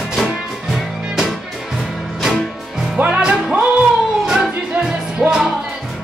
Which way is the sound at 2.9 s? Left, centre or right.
Centre.